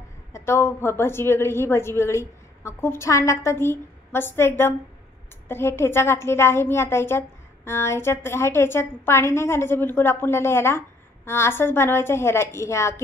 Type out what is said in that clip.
तो भजी वेगळी, ही भजी वेगळी, खूप छान लागतात ही, मस्त एकदम. तर हे ठेचा घातलेला आहे मी आता ह्याच्यात. ह्या ठेच्यात पाणी नाही घालायचं बिलकुल आपल्याला, ह्याला असंच बनवायचं ह्याला ह्या.